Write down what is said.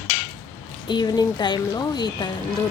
Evening టైంలో ఈ తందూరి.